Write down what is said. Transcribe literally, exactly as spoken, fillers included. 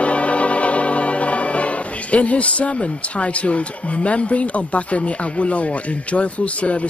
In his sermon titled Remembering Obafemi Awolowo in Joyful Service.